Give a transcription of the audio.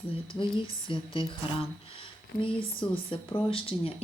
Твоїх святих ран. Мій Ісусе, прощення.